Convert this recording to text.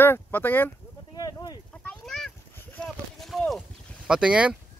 Patingin? Patingin, uy. Patay na. Ika, patingin mo. Patingin?